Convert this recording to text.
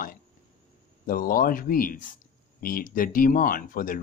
The large wheels meet the demand for the